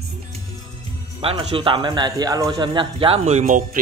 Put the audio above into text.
Bác nào sưu tầm em này thì alo xem nha, giá 11 triệu.